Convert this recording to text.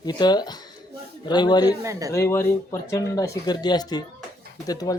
इथं रविवारी रविवारी प्रचंड अशी गर्दी असते. इथं तुम्हाला.